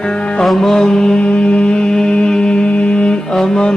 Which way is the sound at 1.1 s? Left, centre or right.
Left.